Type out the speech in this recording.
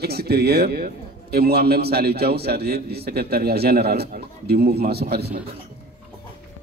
Extérieures, et moi-même, Saliou Thiaw, chargé du secrétariat général du mouvement Suxali Sunu Gox.